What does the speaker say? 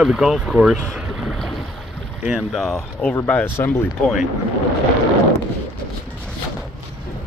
The golf course and over by Assembly Point.